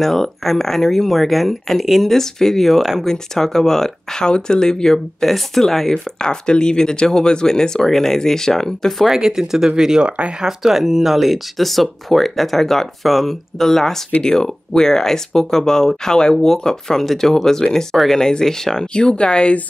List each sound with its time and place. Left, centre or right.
0.0 s speech: centre
5.9 s speech: left
9.1 s speech: centre
10.0 s speech: right
10.4 s speech: centre; by 19.5 s left